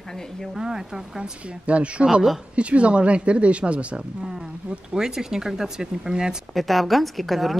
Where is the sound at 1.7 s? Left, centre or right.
Right.